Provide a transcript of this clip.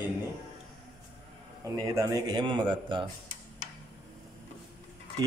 තියෙන්නේ. ඔන්න ඒ ධන එක එහෙමම ගත්තා.